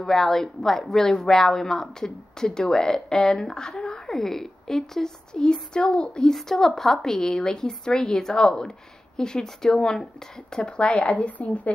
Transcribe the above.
Really rile him up to do it. And I don't know, it just, he's still a puppy. Like, he's 3 years old. He should still want to play. I just think that